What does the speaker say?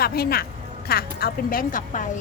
ลับให้หนักค่ะ เอาเป็นแบงก์กลับไป